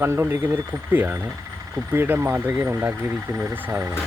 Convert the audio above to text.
കണ്ടുകൊണ്ടിരിക്കുന്ന ഒരു കുപ്പിയാണ്. കുപ്പിയുടെ മാതൃകയിൽ ഉണ്ടാക്കിയിരിക്കുന്ന ഒരു സാധനമാണ്.